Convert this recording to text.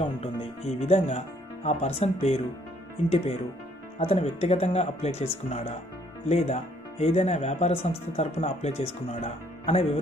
ఉంటుంది. ఈ విధంగా ఆ పర్సన్ పేరు, ఇంటి పేరు, అతను వ్యక్తిగతంగా అప్లై చేసుకున్నాడా లేదా ఏదైనా వ్యాపార సంస్థ తరపున అప్లై చేసుకున్నాడా అనే వివరాలు.